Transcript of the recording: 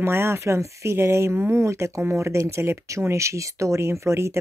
Mai află în filele ei multe comori de înțelepciune și istorii înflorite.